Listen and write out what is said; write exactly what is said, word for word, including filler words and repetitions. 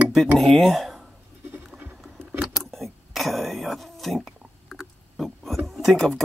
Bitten here. Okay, I think I think I've got.